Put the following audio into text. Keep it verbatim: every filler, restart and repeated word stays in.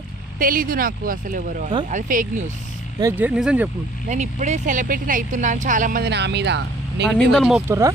తెలీదు నాకు అసలు ఎవరు అని. అది ఫేక్ న్యూస్. ఏ జ- నిజం చెప్పు. నేను ఇప్పుడే సెలబ్రిటీని అవుతున్నాను, చాలా మంది నా మీద ఆ, నిందలు మోపుతుర్రా?